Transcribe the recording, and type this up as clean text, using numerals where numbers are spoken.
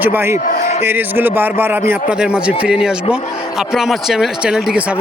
ঐতিহ্যবাহী এই রেসগুলো বারবার আমি আপনাদের মাঝে ফিরে নিয়ে আসবো। আপনারা আমার চ্যানেলটিকে।